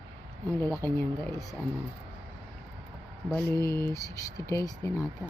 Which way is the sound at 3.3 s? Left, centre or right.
Centre.